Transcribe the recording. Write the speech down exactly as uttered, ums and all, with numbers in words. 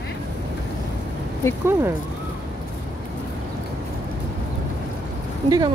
Ikut. Hindi ka.